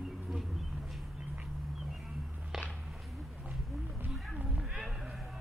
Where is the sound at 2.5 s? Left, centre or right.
Centre.